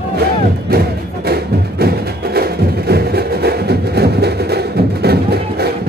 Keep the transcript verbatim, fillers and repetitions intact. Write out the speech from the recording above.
(no speech)